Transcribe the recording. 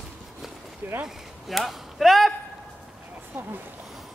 Ja. Treff!